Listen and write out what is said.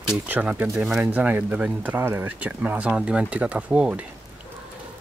Qui c'è una pianta di melanzana che deve entrare perché me la sono dimenticata fuori.